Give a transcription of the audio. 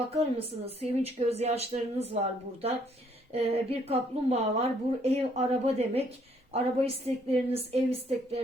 Bakar mısınız? Sevinç gözyaşlarınız var burada. Bir kaplumbağa var. Bu ev, araba demek. Araba istekleriniz, ev istekleriniz.